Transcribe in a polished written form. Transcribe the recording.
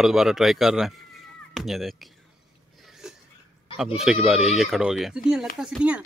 दोबारा ट्राई कर रहे हैं। ये देख, अब दूसरे की बारी है, ये खड़ा हो गया। सीधियां लगता सीधियां।